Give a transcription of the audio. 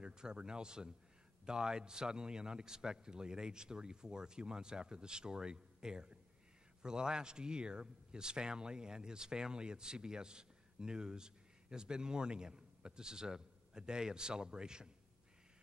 Trevor Nelson died suddenly and unexpectedly at age 34 a few months after the story aired. For the last year, his family and his family at CBS News has been mourning him, but this is a day of celebration.